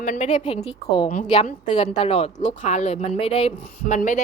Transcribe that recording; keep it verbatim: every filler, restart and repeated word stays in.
มันไม่ได้แพงที่ของย้ำเตือนตลอดลูกค้าเลยมันไม่ได้มันไม่ได้